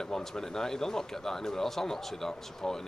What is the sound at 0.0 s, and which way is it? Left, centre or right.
Speech, centre.